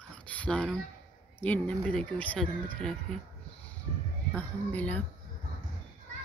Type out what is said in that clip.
Kaktuslarım. Yenidən bir də göstərdim bu tərəfi. Baxın belə.